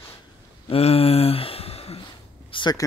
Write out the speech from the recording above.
Second.